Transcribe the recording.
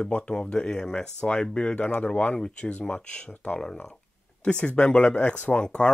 The bottom of the AMS, so I built another one which is much taller now. This is Bambulab X1 car.